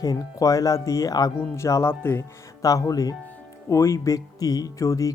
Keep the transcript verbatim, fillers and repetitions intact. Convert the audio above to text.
কয়লা দিয়ে আগুন জ্বালাতে, তাহলে ওই ব্যক্তি যদি।